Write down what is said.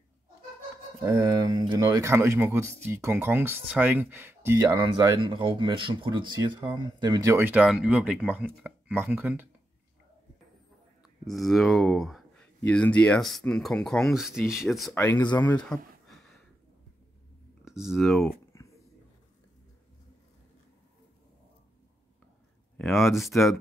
Genau, ich kann euch mal kurz die Konkons zeigen, die die anderen Seidenraupen jetzt schon produziert haben, damit ihr euch da einen Überblick machen könnt. So, hier sind die ersten Konkons, die ich jetzt eingesammelt habe. So. Ja, das ist der